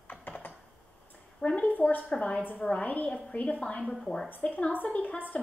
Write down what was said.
Remedyforce provides a variety of predefined reports that can also be customized.